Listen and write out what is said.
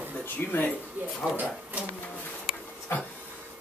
That you made. Yes. All right.